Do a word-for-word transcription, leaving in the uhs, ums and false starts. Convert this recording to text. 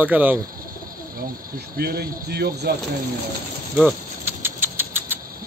Kalkar abi. Lan kuş bir yere gittiği yok zaten ya. Dur.